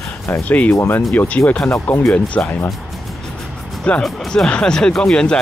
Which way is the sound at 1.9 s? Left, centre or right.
Left.